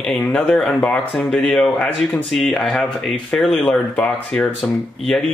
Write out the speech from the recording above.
Another unboxing video. As you can see, I have a fairly large box here of some Yeti